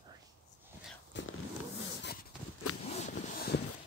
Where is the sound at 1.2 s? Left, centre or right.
Left.